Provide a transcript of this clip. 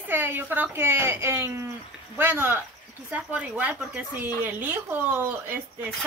Yo creo que bueno, quizás por igual, porque si el hijo